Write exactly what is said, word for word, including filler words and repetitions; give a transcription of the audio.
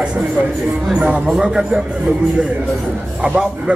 Na mama kata mabu dɛ aba.